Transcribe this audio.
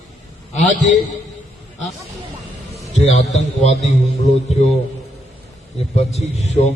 આજે જે આતંકવાદી હુમલો થયો એ પછી શોક.